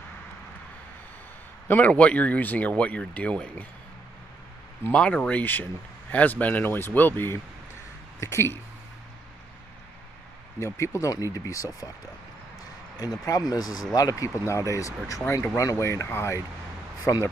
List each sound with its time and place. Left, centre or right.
1.7 s speech: centre
4.9 s speech: centre
5.4 s speech: left
10.6 s speech: left
13.2 s speech: left